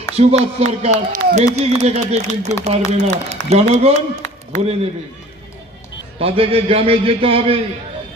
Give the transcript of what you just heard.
সুভাষ সরকার magic দেখাতে কিন্তু পারবে না, জনগণ ধরে নেবে। তাদেরকে গ্রামে যেতে হবে।